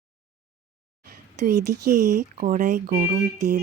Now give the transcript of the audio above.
তো এদিকে কড়াই গরম তেল।